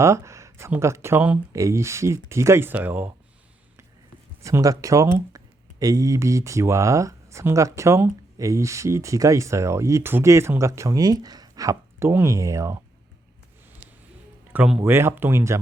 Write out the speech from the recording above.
삼각형 ACD가 있어요. 삼각형 ABD와 삼각형 ACD가 있어요. 이 두 개의 삼각형이 합동이에요. 그럼 왜 합동인지.